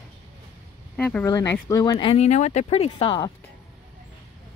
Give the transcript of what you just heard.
They have a really nice blue one, and you know what? They're pretty soft.